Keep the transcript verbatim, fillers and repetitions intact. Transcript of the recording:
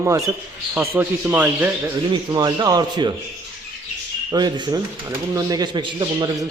Maalesef hastalık ihtimali de ve ölüm ihtimali de artıyor. Öyle düşünün. Hani bunun önüne geçmek için de bunları bizim